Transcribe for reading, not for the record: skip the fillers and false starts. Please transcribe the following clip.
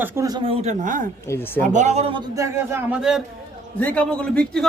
কোনো সময় উঠে না। এই যে আর বরাবরের মতো দেখা গেছে আমাদের যে কাপড়গুলো বিক্রি।